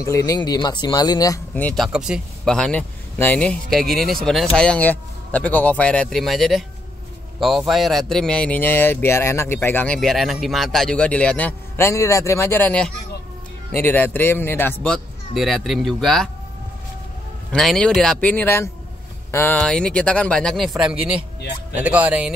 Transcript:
Cleaning dimaksimalin ya. Ini cakep sih bahannya. Nah ini kayak gini nih sebenarnya sayang ya. Tapi Koko Fai red trim aja deh. Koko Fai red trim ya ininya ya, biar enak dipegangnya, biar enak di mata juga dilihatnya. Ren, ini di red trim aja Ren ya. Ini di red trim, ini dashboard di red trim juga. Nah ini juga dirapin nih Ren. Ini kita kan banyak nih frame gini. Ya, nanti kalau ada yang ini.